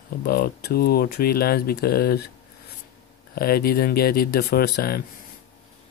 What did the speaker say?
about 2 or 3 lines because I didn't get it the first time.